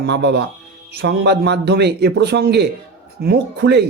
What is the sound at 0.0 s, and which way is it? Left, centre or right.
Speech, right.